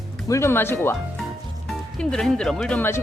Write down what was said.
물 좀 마시고 와. 힘들어, 힘들어. 물 좀 마시고.